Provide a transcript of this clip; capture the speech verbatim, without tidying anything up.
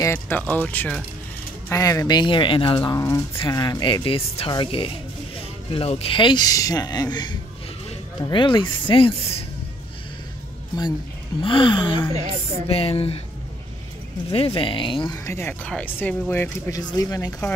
At the Ultra. I haven't been here in a long time at this Target location. Really, since my mom's been living. I got carts everywhere. People just leaving their cars.